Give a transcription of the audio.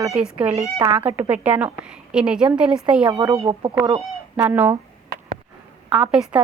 తీసుకువెళ్ళి తాకట్టు పెట్టాను. ఈ నిజం తెలిస్తే ఎవ్వరూ ఒప్పుకోరు, నన్ను ఆపేస్తారు.